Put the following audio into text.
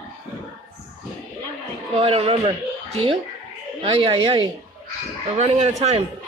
Oh, I don't remember. Do you? Ay, ay, ay. We're running out of time.